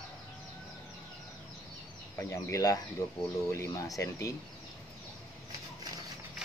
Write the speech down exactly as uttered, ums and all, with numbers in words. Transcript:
Panjang bilah dua puluh lima sentimeter.